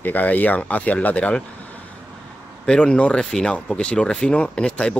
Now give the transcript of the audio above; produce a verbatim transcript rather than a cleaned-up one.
Que caían hacia el lateral, pero no refinado, porque si lo refino en esta época.